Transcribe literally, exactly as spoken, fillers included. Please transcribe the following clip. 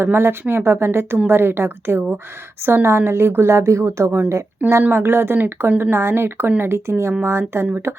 ವರಮಹಾಲಕ್ಷ್ಮಿ ಹಬ್ಬ ಬಂದರೆ ತುಂಬ ರೇಟ್ ಆಗುತ್ತೆ ಹೂವು. ಸೊ ನಾನಲ್ಲಿ ಗುಲಾಬಿ ಹೂ ತೊಗೊಂಡೆ. ನನ್ನ ಮಗಳು ಅದನ್ನು ಇಟ್ಕೊಂಡು, ನಾನೇ ಇಟ್ಕೊಂಡು ನಡಿತೀನಿ ಅಮ್ಮ ಅಂತ ಅಂದ್ಬಿಟ್ಟು.